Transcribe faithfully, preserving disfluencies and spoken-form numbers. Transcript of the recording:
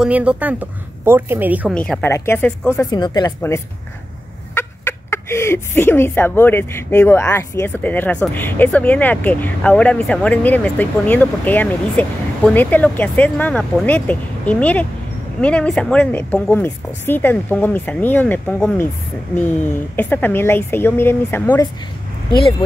Poniendo tanto? Porque me dijo mi hija, ¿para qué haces cosas si no te las pones? Sí, mis amores. Le digo, ah, sí, eso tenés razón. Eso viene a que ahora, mis amores, miren, me estoy poniendo porque ella me dice, ponete lo que haces, mamá, ponete. Y mire, miren, mis amores, me pongo mis cositas, me pongo mis anillos, me pongo mis, mi... Esta también la hice yo, miren, mis amores. Y les voy